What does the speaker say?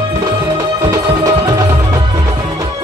(no speech)